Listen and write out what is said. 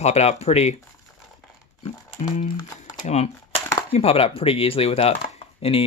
Pop it out pretty, come on. You can pop it out pretty easily without any